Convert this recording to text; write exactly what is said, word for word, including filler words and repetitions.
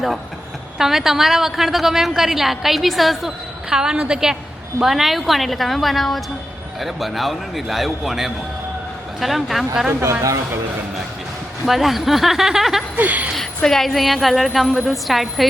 દો. તમે તમારા વખાણ તો ગમે એમ કરી લે, કંઈ બી સરસ ખાવાનું તો કે બનાવ્યું કોણ, એટલે તમે બનાવો છો. અરે બનાવો ને, નહીં લાવ્યું કોણ એમ. ચલો ને, કામ કરો ને તમારે. બધાનો કલર કરી નાખીએ. બધા. સો ગાઈઝ, અહીંયા કલર કામ બધું સ્ટાર્ટ થઈ.